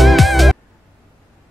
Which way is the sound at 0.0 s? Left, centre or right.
Centre.